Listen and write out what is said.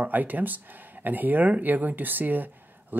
Items, and here you're going to see a